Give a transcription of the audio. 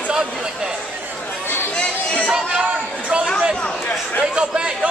Ugly like that. Control the arm. Control the wrist. There you go, back. Go.